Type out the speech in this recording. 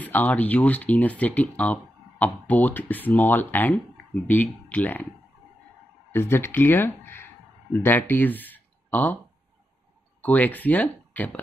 Are used in a setting up of both small and big LAN. Is that clear? That is a coaxial cable.